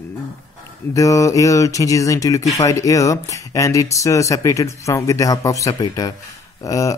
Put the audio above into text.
The air changes into liquefied air and it's separated from with the help of separator.